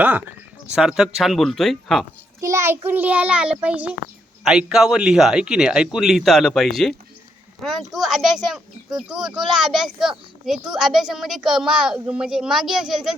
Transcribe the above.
हां, सार्थक छान बोलतोय. हां. तिला ऐकून लिहायला आलं पाहिजे. ऐकावं, लिहा, आहे की नाही? ऐकून लिहिता आलं पाहिजे. तू अभ्यास तू तू तुला अभ्यास म्हणजे तू अभ्यासामध्ये म्हणजे मागे असेल तर.